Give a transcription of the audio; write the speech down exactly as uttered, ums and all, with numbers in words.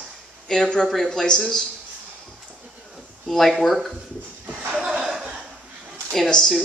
Inappropriate places, like work, in a suit.